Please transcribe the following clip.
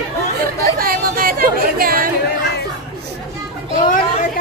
Terus saya mau kayak sandingan.